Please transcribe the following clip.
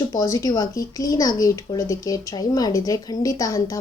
Positive ಆಗಿ ಕ್ಲೀನಾಗಿ ಇಟ್ಕೊಳ್ಳೋದಕ್ಕೆ try ಮಾಡಿದರೆ ಖಂಡಿತ ಅಂಥ.